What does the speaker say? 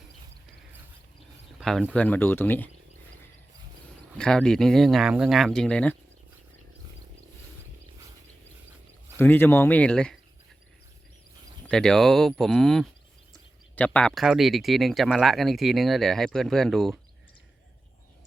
พาเพื่อนๆมาดูตรงนี้ ข้าวดีดนี่งามก็งามจริงเลยนะ ตรงนี้จะมองไม่เห็นเลย แต่เดี๋ยวผม จะปราบข้าวดีดอีกทีนึงจะมาละกันอีกทีนึงแล้วเดี๋ยวให้เพื่อนๆดู